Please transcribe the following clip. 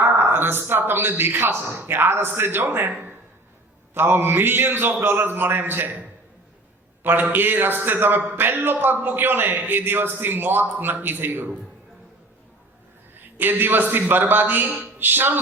રસ્તા તમને દેખાશે કે આ રસ્તે જાઓ ને તો આમાં millions of dollars મળે એમ છે, પણ એ રસ્તે તમે પહેલો પગ મૂક્યો ને એ દિવસથી મોત નક્કી થઈ ગયું, એ દિવસથી બરબાદી શરૂ.